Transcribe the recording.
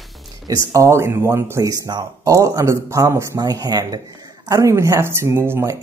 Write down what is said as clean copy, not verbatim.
It's all in one place now, all under the palm of my hand. I don't even have to move my